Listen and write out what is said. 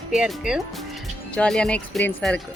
ஹாப்பியாக இருக்குது, ஜாலியான எக்ஸ்பீரியன்ஸாக இருக்குது.